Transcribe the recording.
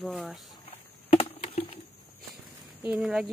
Bos. Ini lagi.